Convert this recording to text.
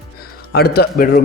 അടുത്ത ബെഡ്റൂം.